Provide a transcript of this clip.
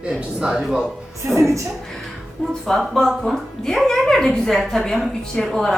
Benim için sadece balkon. Sizin için? Mutfak, balkon, diğer yerler de güzel tabii ama üç yer olarak.